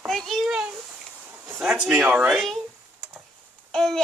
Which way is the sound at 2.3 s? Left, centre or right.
Centre.